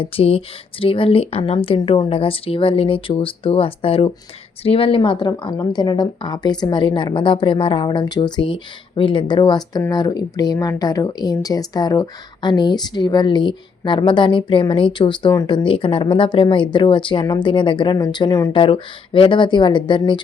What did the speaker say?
వచ్చి శ్రీవల్లి అన్నం తింటూ ఉండగా శ్రీవల్లిని చూస్తూ వస్తారు. శ్రీవల్లి మాత్రం అన్నం తినడం ఆపేసి మరి నర్మదా ప్రేమ రావడం చూసి వీళ్ళిద్దరూ వస్తున్నారు, ఇప్పుడు ఏమంటారు ఏం చేస్తారు అని శ్రీవల్లి నర్మదాని ప్రేమని చూస్తూ ఉంటుంది. ఇక నర్మదా ప్రేమ ఇద్దరు వచ్చి అన్నం తినే దగ్గర నుంచొని ఉంటారు. వేదవతి వాళ్ళిద్దరిని.